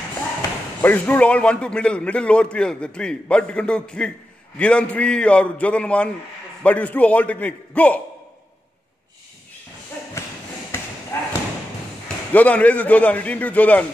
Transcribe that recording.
But you should do all 1 to middle, middle lower 3, the 3. But you can do 3, Gedan 3 or Jodan 1. But you should do all technique. Go! Jodan, where is Jodan? You didn't do Jodan.